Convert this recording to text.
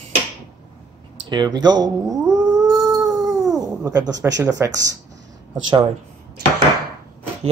Here we go. Look at the special effects. अच्छा भाई।